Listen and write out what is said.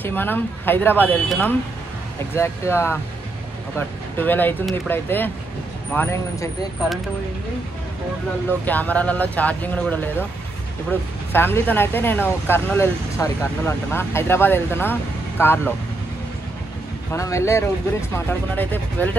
మనం హైదరాబాద్ వెళ్తున్నాం. ఎగ్జాక్ట్గా ఒక 12 అవుతుంది ఇప్పుడైతే. మార్నింగ్ నుంచి అయితే కరెంటు పోయింది, ఫోన్లలో కెమెరాలలో ఛార్జింగ్ కూడా లేదు. ఇప్పుడు ఫ్యామిలీతోనైతే నేను కర్నూలు అంటున్నా, హైదరాబాద్ వెళ్తున్నా కార్లో. మనం వెళ్ళే రూట్ గురించి మాట్లాడుకున్నట్టయితే.